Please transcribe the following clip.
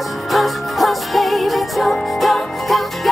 Hush, hush, baby, 좀 더.